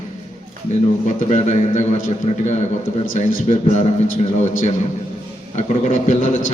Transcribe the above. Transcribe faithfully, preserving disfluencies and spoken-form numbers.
నేను కొత్తపేట, ఇందాక వారు చెప్పినట్టుగా కొత్తపేట సైన్స్ ఫేర్ ప్రారంభించుకుని ఇలా వచ్చాను. అక్కడ కూడా పిల్లలు.